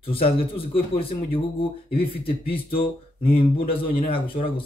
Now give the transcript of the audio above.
Dusanzwe tuzi ko ipolisi mu gihugu iba ifite pisto, ni imbunda zonyine, ntabwo ushobora.